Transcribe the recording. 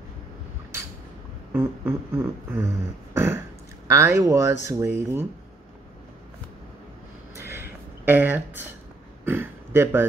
I was waiting at the bus.